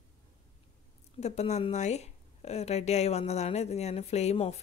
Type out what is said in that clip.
ഇതിപ്പോൾ നന്നായി റെഡിയായി വന്നതാണ്. ഇത് ഞാൻ ഫ്ലെയിം ഓഫ്